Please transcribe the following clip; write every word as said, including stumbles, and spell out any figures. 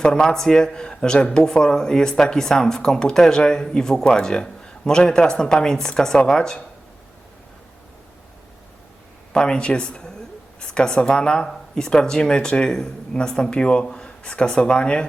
Informację, że bufor jest taki sam w komputerze i w układzie. Możemy teraz tą pamięć skasować. Pamięć jest skasowana i sprawdzimy, czy nastąpiło skasowanie.